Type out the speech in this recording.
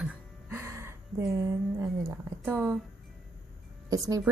Then, ano lang, ito. It's my